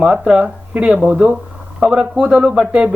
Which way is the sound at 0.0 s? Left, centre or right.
Centre.